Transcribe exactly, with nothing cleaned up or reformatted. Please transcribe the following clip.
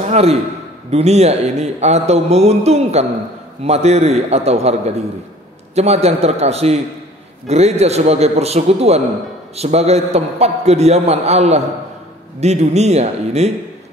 Dunia ini atau menguntungkan materi atau harga diri. Jemaat yang terkasih, gereja sebagai persekutuan, sebagai tempat kediaman Allah di dunia ini.